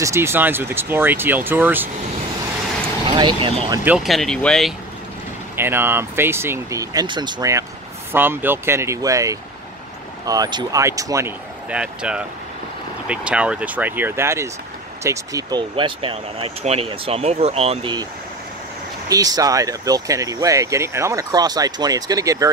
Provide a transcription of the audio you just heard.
Is Steve Signs with ExploreATL Tours. I am on Bill Kennedy Way, and I'm facing the entrance ramp from Bill Kennedy Way to I-20, that big tower that's right here. That takes people westbound on I-20, and so I'm over on the east side of Bill Kennedy Way, and I'm going to cross I-20. It's going to get very